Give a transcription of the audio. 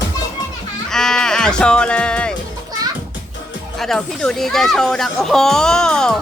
โชว์เลย อ่ะเดี๋ยวพี่ดูดีจะโชว์นะโอ้โห